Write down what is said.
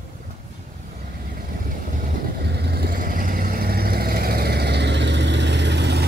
(no speech)